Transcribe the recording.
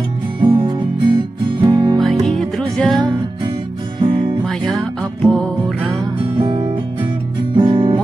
Мои друзья, моя опора.